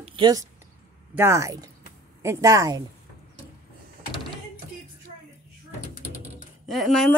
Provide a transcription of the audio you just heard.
Just died. It died. It keeps trying to trick me. My